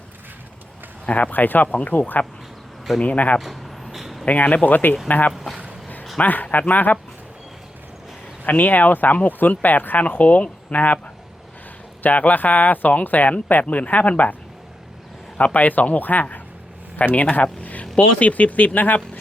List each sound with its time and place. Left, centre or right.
1.0 s speech: left
3.0 s speech: left
3.4 s a sound: centre
4.3 s speech: left
5.3 s speech: centre
6.1 s speech: left
8.4 s speech: left
12.0 s speech: left
15.4 s speech: left
17.4 s a sound: left
17.9 s speech: left